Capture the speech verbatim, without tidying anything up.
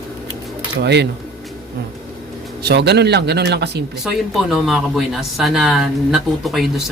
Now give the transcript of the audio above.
So, ayun, oh. Mm. So, ganun lang, ganun lang kasimple. So, yun po, no, mga kabuenas. Sana natuto kayo doon sa